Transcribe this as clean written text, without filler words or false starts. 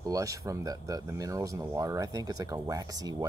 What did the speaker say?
Blush from the minerals in the water, I think. It's like a waxy white.